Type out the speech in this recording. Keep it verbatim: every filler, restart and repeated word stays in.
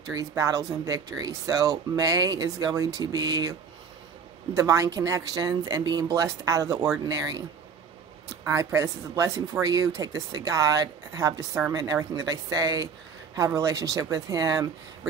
Victories, battles, and victories. So May is going to be divine connections and being blessed out of the ordinary. I pray this is a blessing for you. Take this to God. Have discernment in everything that I say. Have a relationship with Him.